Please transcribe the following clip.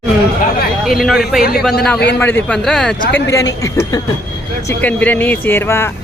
ಇಲ್ಲಿ ನೋಡ್ರಿಪ್ಪ, ಇಲ್ಲಿ ಬಂದು ನಾವು ಏನು ಮಾಡಿದೀವಪ್ಪ ಅಂದ್ರೆ ಚಿಕನ್ ಬಿರಿಯಾನಿ, ಶೇರ್ವಾ.